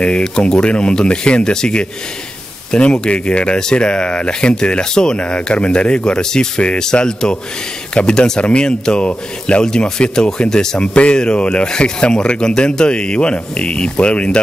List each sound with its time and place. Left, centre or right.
0.0 s speech: left